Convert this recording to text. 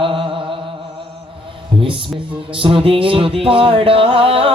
ശ്രുതിയിൽ പാടാ.